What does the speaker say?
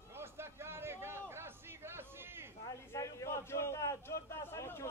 No stacare, Grassi, Grassi! Sali, sali un po', Giorda, Giorda, sali un po'.